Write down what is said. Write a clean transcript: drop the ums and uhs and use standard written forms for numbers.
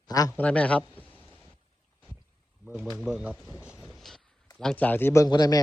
อ่ะ คุณนายแม่ครับ เบิ่ง เบิ่ง เบิ่งครับ หลังจากที่เบิ่งคุณนายแม่